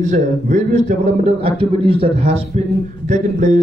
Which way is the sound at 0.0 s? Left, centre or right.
Right.